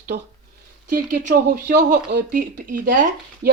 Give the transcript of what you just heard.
Тільки чого всього йде.